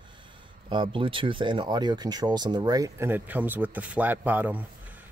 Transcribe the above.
Bluetooth and audio controls on the right, and it comes with the flat bottom